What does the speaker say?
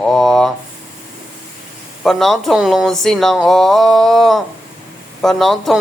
o. Pa nong thong long si nong o. Pa nong thong.